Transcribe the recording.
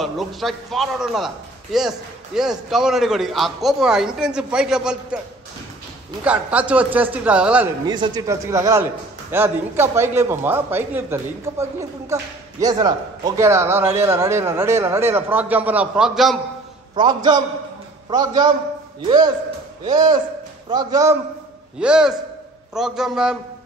Look straight forward ఉన్నదా? Yes yes, cover అడిగొడి. ఆ కోపం, ఆ ఇంటెన్సివ్ పైకి లేపాలి. ఇంకా టచ్ వచ్చి చెస్ట్కి తగలాలి, నీస్ వచ్చి టచ్కి తగలాలి. అది ఇంకా పైకి లేపమ్మా, పైకి లేపు తల్లి, ఇంకా పైకి లేపు, ఇంకా. ఎస్ అన్నా, ఓకేనా? నా రెడీ అయినా, రెడీ అయినా, రెడీ అయినా, రెడీ అయినా. ఫ్రాగ్ జంప్ అన్నా, frog jump, frog jump, frog jump. Yes yes, frog jump, yes, frog jump ma'am.